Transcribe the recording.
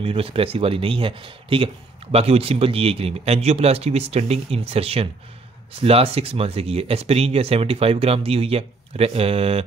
Immunosuppressive वाली नहीं है, ठीक है। बाकी वो सिंपल जीआई के लिए। Angioplasty with stenting insertion last 6 month से की है। एस्पिरिन जो है 75 ग्राम दी हुई है।